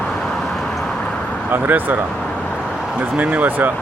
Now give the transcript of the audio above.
Агресора не змінилася.